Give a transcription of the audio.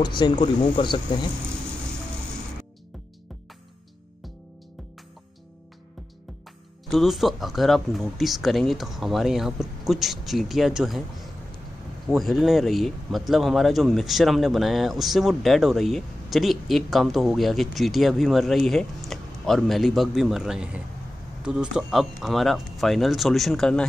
से इनको रिमूव कर सकते हैं। तो दोस्तों अगर आप नोटिस करेंगे तो हमारे यहाँ पर कुछ चींटियाँ जो हैं वो हिल नहीं रही है, मतलब हमारा जो मिक्सचर हमने बनाया है उससे वो डेड हो रही है। चलिए एक काम तो हो गया कि चींटियाँ भी मर रही है और मेलीबग भी मर रहे हैं। तो दोस्तों अब हमारा फाइनल सॉल्यूशन करना है।